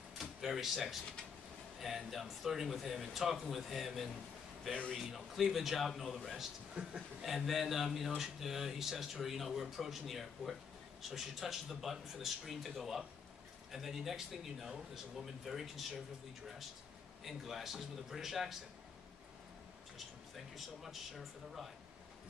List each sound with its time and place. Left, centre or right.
0.2 s a sound: centre
1.8 s speech: centre
6.7 s a man's voice: centre
7.2 s speech: centre
17.2 s speech: centre
20.3 s speech: centre